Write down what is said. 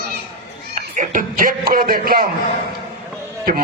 একটু চেক করে দেখলাম।